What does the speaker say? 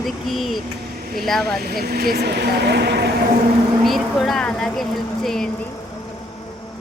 మందికి ఇలా వాళ్ళు హెల్ప్ చేసి ఉంటారు. మీరు కూడా అలాగే హెల్ప్ చేయండి.